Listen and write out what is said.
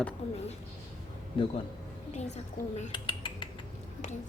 กูไหม เดี๋ยวก่อน เป็นสกูไหมเป็น